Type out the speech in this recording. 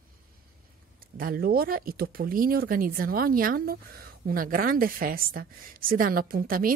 Da allora i topolini organizzano ogni anno una grande festa, si danno appuntamento.